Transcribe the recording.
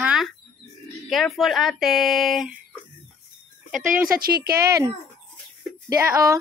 Ha? Careful, ate. Ito yung sa chicken. Di ah, oh.